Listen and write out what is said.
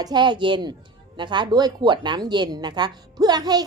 แช่เย็นนะคะ ด้วยขวดน้ำเย็นนะคะ เพื่อให้